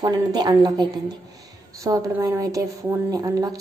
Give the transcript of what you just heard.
Phone అనేది unlock అయిపోయింది. So ఇప్పుడు మనం అయితే ఫోన్ని అన్లాక్.